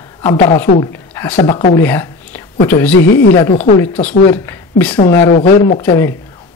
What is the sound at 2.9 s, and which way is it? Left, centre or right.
Speech, left.